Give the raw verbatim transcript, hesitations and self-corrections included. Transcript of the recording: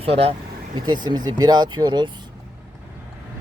Sonra vitesimizi bire atıyoruz.